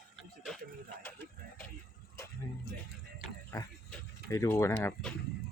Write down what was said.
รู้สึกว่าจะมีหลายคลิปนะ ไปดูนะครับ